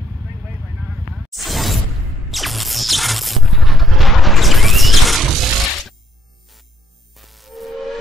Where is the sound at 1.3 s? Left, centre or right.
Centre.